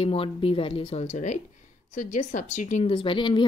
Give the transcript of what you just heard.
Mod B values also, right? So just substituting this value, and we